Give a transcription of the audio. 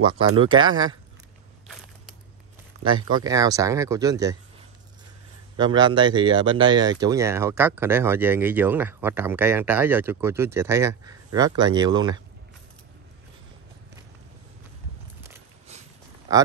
Hoặc là nuôi cá ha. Đây có cái ao sẵn ha cô chú anh chị. Râm ran đây thì bên đây chủ nhà họ cất để họ về nghỉ dưỡng nè, họ trồng cây ăn trái vô cho cô chú anh chị thấy ha, rất là nhiều luôn nè. Ở